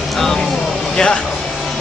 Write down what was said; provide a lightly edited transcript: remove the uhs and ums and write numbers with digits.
Yeah.